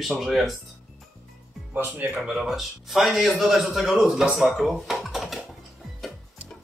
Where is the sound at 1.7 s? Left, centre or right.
Right.